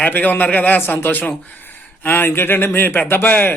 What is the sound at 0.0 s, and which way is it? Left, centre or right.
A man's voice, left.